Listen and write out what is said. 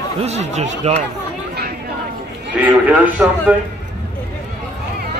This is just dumb. Do you hear something?